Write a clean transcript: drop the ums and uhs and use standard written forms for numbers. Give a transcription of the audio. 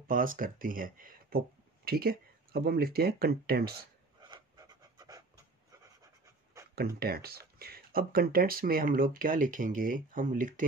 पास करती हैं, ठीक है। अब हम लिखते हैं कंटेंट्स। अब कंटेंट्स में हम लोग क्या लिखेंगे, हम लिखते